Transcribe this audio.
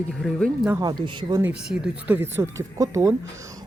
Гривень. Нагадую, що вони всі йдуть 100% котон.